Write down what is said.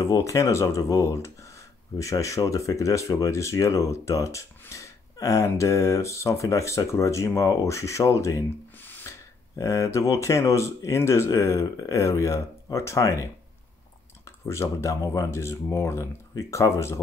Volcanoes of the world, which I show the Figure by this yellow dot, and something like Sakurajima or Shishaldin, the volcanoes in this area are tiny. For example, Damavand is more than, it covers the